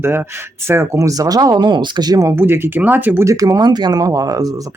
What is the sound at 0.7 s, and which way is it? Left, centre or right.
Speech, right.